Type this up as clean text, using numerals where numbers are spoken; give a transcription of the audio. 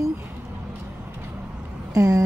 And